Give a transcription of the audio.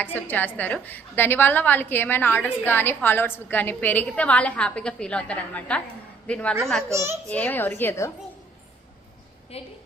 Accept చేస్తారు. దానివల్ల వాళ్ళకి ఏమైనా ఆర్డర్స్ కానీ ఫాలోవర్స్ కానీ పెరిగితే వాళ్ళే హ్యాపీగా ఫీల్ అవుతారు అనమాట. దీనివల్ల నాకు ఏమీ ఒరిగేదు.